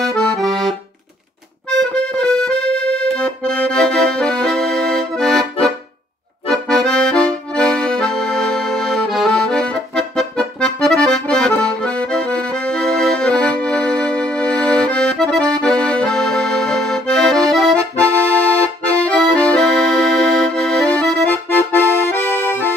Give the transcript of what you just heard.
(no speech)